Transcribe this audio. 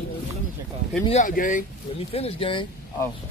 Hear me out, gang. Let me finish, gang. Oh.